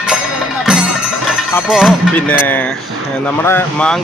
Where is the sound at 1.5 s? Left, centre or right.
Centre.